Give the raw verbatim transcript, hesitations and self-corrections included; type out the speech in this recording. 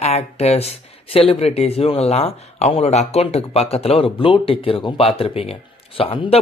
Actors, celebrities இவங்கெல்லாம் அவங்களோட அக்கௌண்ட்டுக்கு பக்கத்தில் ஒரு ப்ளூ டிக் இருக்கும், பார்த்துருப்பீங்க. ஸோ அந்த